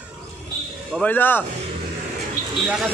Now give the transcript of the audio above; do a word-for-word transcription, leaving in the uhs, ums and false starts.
বাবাইদা, তুমি আকাশে।